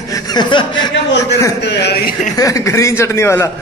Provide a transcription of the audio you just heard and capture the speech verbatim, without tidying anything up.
क्या क्या बोलते रहते हो यार ये। ग्रीन चटनी वाला।